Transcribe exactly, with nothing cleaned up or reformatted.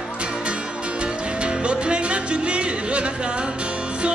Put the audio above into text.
บทเพลงณจุดนี้ด้วยนะครับ